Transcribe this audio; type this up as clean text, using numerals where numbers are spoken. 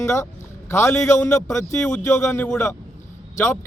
ఖాళీగా ఉన్న ప్రతి ఉద్యోగాన్ని కూడా జాబ్.